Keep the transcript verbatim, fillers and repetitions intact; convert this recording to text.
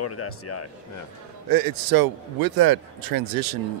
Go to S D I. Yeah. It's so with that transition.